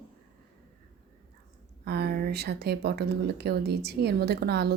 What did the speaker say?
আর সাথে পটলগুলোকেও দিয়েছি। এর মধ্যে কোনো আলু।